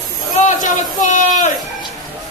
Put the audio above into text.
ও জাভেদ ভাই।